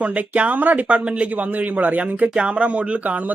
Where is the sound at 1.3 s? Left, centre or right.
Right.